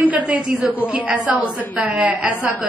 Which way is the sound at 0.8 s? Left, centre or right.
Centre.